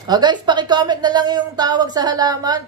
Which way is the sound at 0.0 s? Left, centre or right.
Centre.